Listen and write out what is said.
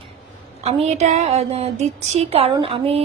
আমি এটা দিচ্ছি কারণ আমি